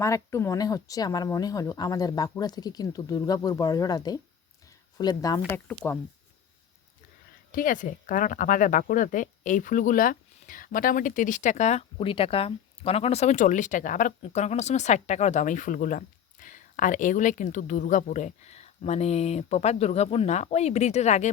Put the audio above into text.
আমার একটু মনে হচ্ছে, আমার মনে হলো আমাদের বাঁকুড়া থেকে কিন্তু দুর্গাপুর বড়জোড়াতে ফুলের দামটা একটু কম, ঠিক আছে? কারণ আমাদের বাঁকুড়াতে এই ফুলগুলা মোটামুটি 30 টাকা, 20 টাকা, কোনো কোনো সময় 40 টাকা, আবার কোনো কোনো সময় 60 টাকাও দাম এই ফুলগুলো। আর এগুলো কিন্তু দুর্গাপুরে, মানে প্রপার দুর্গাপুর না, ওই ব্রিজের আগে।